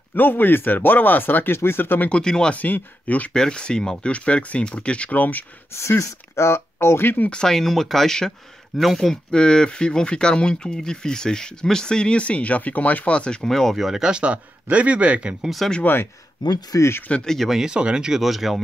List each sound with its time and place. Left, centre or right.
0.1 s speech: left
2.0 s speech: centre
2.5 s speech: left
3.3 s speech: centre
4.1 s speech: left
5.7 s speech: left
7.4 s speech: centre
13.5 s speech: centre
14.1 s speech: right
15.8 s speech: left
17.1 s speech: centre
17.6 s speech: centre